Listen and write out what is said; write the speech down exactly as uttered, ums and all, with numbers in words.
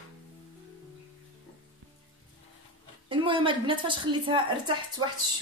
المهم البنات فاش خليتها ارتاحت واحد.